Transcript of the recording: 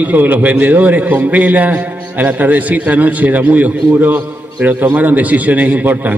De los vendedores con vela, a la tardecita noche era muy oscuro, pero tomaron decisiones importantes.